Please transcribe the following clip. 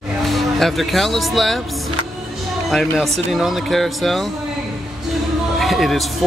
After countless laps, I am now sitting on the carousel. It is